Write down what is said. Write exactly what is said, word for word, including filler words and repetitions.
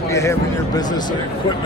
You have in your business and equipment.